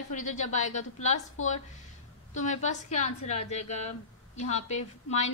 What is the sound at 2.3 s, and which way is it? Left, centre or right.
A woman's voice, centre.